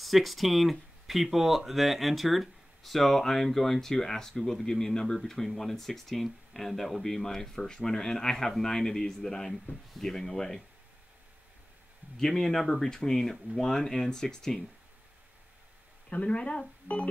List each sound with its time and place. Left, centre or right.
0.0 s speech: centre
12.2 s speech: centre
16.1 s speech: left